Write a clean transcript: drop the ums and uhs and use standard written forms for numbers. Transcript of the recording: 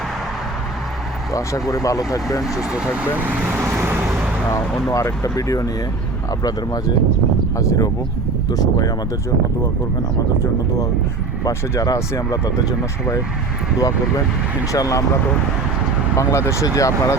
তো আশা করি ভালো থাকবেন, সুস্থ থাকবেন। অন্য আরেকটা ভিডিও নিয়ে আপনাদের মাঝে হাজির হব। তো সবাই আমাদের জন্য দোয়া করবেন, আমাদের জন্য দোয়া, পাশে যারা আছি আমরা তাদের জন্য সবাই দোয়া করবেন ইনশাআল্লাহ। আমরা তো বাংলাদেশে যে আপনারা।